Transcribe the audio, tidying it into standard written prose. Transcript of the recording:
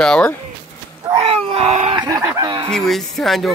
Hour. Kiwi's trying to.